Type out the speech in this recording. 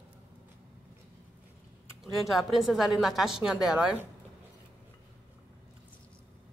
Gente, olha a princesa ali na caixinha dela, olha.